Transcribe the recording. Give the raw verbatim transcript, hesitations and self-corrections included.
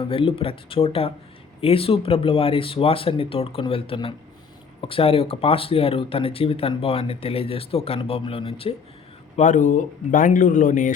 వెళ్ళు ప్రతి చోట యేసు ప్రభుల వారి సువాసనని తోడుకొని వెళ్తున్నాం. ఒకసారి ఒక పాస్టర్ గారు తన జీవిత అనుభవాన్ని తెలియజేస్తూ ఒక అనుభవంలో నుంచి వారు బెంగళూరులోని.